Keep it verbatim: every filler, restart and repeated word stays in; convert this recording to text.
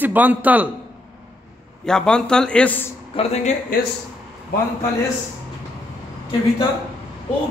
बंद तल या बंद तल एस कर देंगे, एस बंद तल एस के भीतर ओ।